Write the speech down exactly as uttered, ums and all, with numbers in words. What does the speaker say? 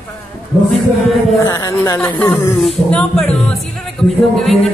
Ándale. No, pero sí les recomiendo que vengan.